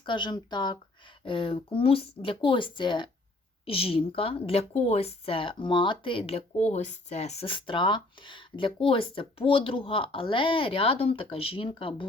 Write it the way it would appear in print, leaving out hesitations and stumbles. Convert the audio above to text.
Скажімо так. Для когось це жінка, для когось це мати, для когось це сестра, для когось це подруга, але рядом така жінка.